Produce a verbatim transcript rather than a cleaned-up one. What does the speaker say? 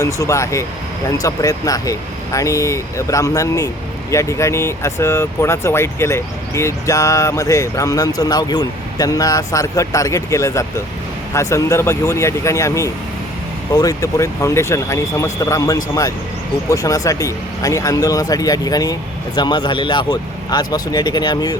मनसुबा आहे, यांचा प्रयत्न आहे आणि ब्राह्मणांनी या ठिकाणी असं कोणाचं वाईट केलं आहे की ज्यामध्ये ब्राह्मणांचं नाव घेऊन त्यांना सारखं टार्गेट केलं जातं. हा संदर्भ घेऊन या ठिकाणी आम्ही पौरोहित्य पुरोहित फाउंडेशन आणि समस्त ब्राह्मण समाज उपोषणासाठी आणि आंदोलनासाठी या ठिकाणी जमा झालेले आहोत. आजपासून या ठिकाणी आम्ही.